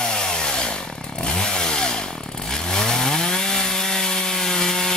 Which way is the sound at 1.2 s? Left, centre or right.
Centre.